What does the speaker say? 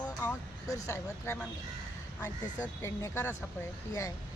हांव पयर सायबर क्रायमान गेलें आनी थंयसर पेडणेकर आसा पळय PI.